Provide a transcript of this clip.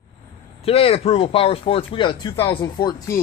Today at Approval Powersports, we got a 2014